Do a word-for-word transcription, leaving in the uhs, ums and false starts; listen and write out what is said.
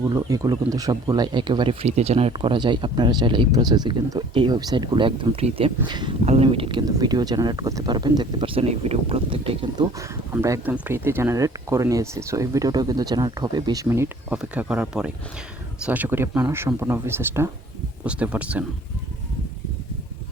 এগুলো কিন্তু সবগুলাই একেবারে ফ্রিতে জেনারেট করা যায়। আপনারা চাইলে এই প্রসেসে কিন্তু এই ওয়েবসাইটগুলো একদম ফ্রিতে আনলিমিটেড কিন্তু ভিডিও জেনারেট করতে পারবেন। দেখতে পাচ্ছেন, এই ভিডিও প্রত্যেকটাই কিন্তু আমরা একদম ফ্রিতে জেনারেট করে নিয়েছি। সো এই ভিডিওটাও কিন্তু জেনারেট হবে বিশ মিনিট অপেক্ষা করার পরে। সো আশা করি আপনারা সম্পূর্ণ প্রসেসটা বুঝতে পারছেন।